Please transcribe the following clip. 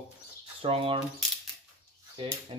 Strong arm. Okay, and